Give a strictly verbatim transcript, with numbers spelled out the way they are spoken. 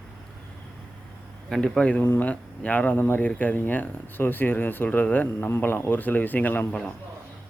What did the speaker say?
கண்டிப்பாக இது உண்மை. யாரும் அந்த மாதிரி இருக்காதீங்க. சோசியர் சொல்கிறத நம்பலாம், ஒரு சில விஷயங்கள் நம்பலாம்.